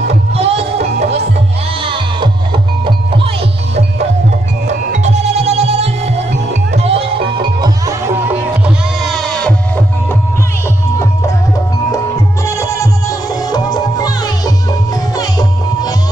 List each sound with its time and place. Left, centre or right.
0.4 s music: right
4.6 s music: right
8.6 s music: centre
12.4 s music: centre